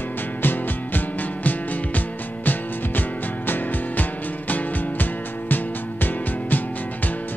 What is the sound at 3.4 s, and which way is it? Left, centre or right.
Music, left.